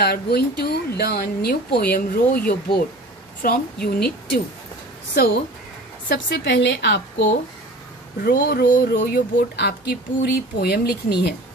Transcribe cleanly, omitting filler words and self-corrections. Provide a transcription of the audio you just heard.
Are going to learn new poem Row Your Boat from Unit 2. So सबसे पहले आपको row row row your boat आपकी पूरी poem लिखनी है।